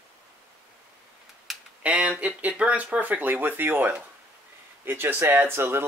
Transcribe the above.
And it burns perfectly with the oil. It just adds a little